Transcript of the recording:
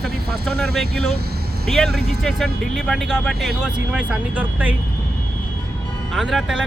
First owner vehicle, DL registration, Delhi బండి కాబట్టి NOC, invoice అన్ని దొరుకుతాయి. ఆంధ్ర, తెలంగాణ.